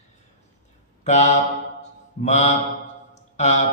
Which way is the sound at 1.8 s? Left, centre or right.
Left.